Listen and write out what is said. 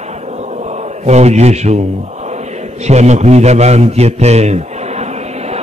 O Gesù, siamo qui davanti a te.